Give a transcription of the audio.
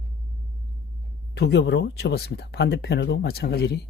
두 겹으로 접었습니다. 반대편에도 마찬가지로.